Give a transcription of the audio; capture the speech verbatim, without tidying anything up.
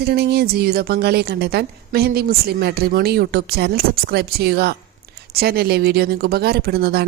ഇണങ്ങിയ ജീവിത പങ്കാളിയെ കണ്ടെത്താൻ മെഹന്തി മുസ്ലിം matrimony YouTube channel subscribe ചെയ്യുക. ചാനലിലെ വീഡിയോ നിങ്ങൾക്ക് ഉപകാരപ്പെടുന്നതാണ്.